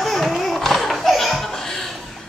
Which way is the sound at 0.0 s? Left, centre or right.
Centre.